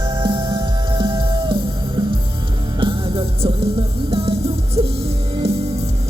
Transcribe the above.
แต่ก็ทนมันได้ทุกที